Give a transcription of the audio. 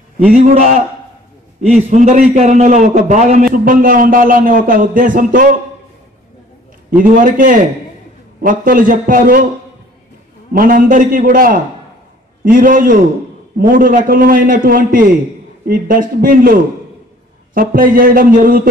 ఇది కూడా ఈ సుందరీకరణలో ఒక భాగమే, శుభ్రంగా ఉండాలనే ఒక ఉద్దేశంతో ఇదివరకే వక్తలు చెప్పారు. మనందరికీ కూడా ఈరోజు 3 రకములైనటువంటి ఈ డస్ట్బిన్లు సప్లై చేయడం జరుగుతుంది.